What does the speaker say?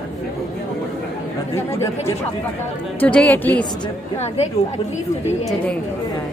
Today at least. At least today. Today.